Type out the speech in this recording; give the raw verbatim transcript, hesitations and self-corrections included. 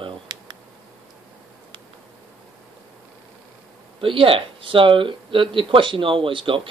But yeah, so the, the question I always got